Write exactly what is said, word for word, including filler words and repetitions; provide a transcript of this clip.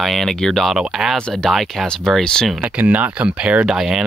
Diana Geardado as a diecast very soon. I cannot compare Diana.